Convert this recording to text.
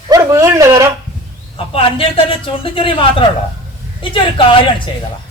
ഒരു വീടുണ്ട് തരാം. അപ്പൊ അന്റെ അടുത്ത് തന്നെ ചുണ്ടും ചെറിയ മാത്രമുള്ളോ? ഇച്ചൊരു കാര്യമാണ് ചെയ്തതാ.